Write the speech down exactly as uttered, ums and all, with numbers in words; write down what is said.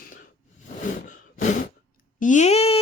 Yay!